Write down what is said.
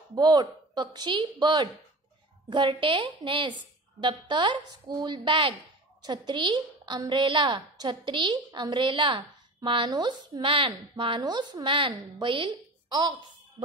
Boat. पक्षी bird. घरटे nest. दप्तर स्कूल बॅग. छत्री अम्ब्रेला. छत्री अम्ब्रेला. माणूस मॅन. माणूस मॅन. बैल ऑक्स.